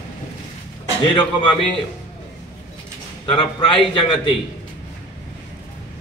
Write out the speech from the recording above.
যেরকম আমি তারা প্রায় জায়গাতেই।